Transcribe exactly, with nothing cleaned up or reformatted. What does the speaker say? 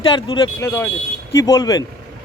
Metre দূরে ফেলে দেওয়া হয়েছে, কি বলবেন?